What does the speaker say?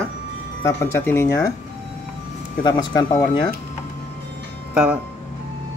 Kita pencet ininya, kita masukkan powernya, kita.